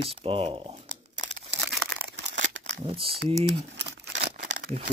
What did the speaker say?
Baseball. Let's see if